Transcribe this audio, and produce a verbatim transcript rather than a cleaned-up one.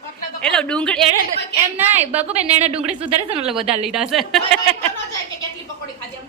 એટલે ડુંગળી એને એમ નહીં બકુબેન, એને ડુંગળી સુધારે છે ને એટલે બધા લીધા છે. કોઈ ન જાય કે કેટલી પકોડી ખાધી.